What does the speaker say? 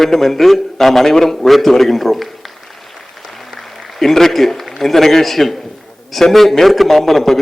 வேண்டும் என்று நாம் அனைவரும் உழைத்து வருகின்றோம். இன்றைக்கு இந்த நிகழ்ச்சியில் சென்னை மேற்கு மாம்பலம் பகுதி.